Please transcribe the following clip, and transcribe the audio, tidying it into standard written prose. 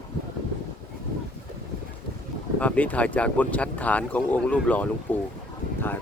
ภาพนี้ถ่ายจากบนชั้นฐานขององค์รูปหล่อหลวงปู่ถ่าย